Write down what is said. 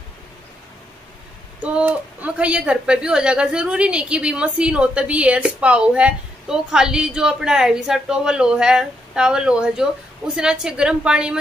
तो मखा ये घर पे भी हो जाएगा, जरूरी नहीं कि भाई मशीन हो तभी हेयर स्पा हो है। तो खाली जो अपना हैवी सा टॉवल हो है, टावल हो है जो, उसने अच्छे गर्म पानी में।